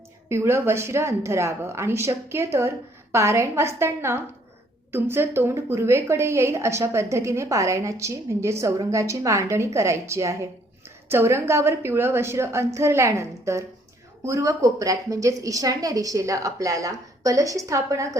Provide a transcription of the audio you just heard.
पिवळं वस्त्र अंथरावं आणि शक्य तर पारायण वाचताना तुमचं तोंड पूर्वेकडे येईल अशा पद्धतीने पारायणाची म्हणजे चौरंगाची मांडणी करायची आहे. चौरंगावर पिवळं वस्त्र अंथरल्यानंतर पूर्व कोपऱ्यात म्हणजेच ईशान्य दिशेला आपल्याला कलश स्थापना.